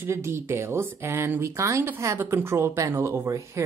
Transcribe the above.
To the details, and we kind of have a control panel over here.